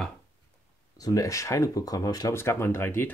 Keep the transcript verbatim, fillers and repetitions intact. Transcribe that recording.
So eine Erscheinung bekommen haben. Ich glaube, es gab mal einen drei D.